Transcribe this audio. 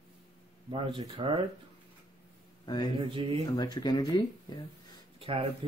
Magikarp. Energy. Electric energy, yeah. Caterpie.